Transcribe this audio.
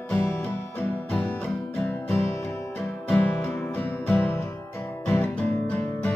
(no speech)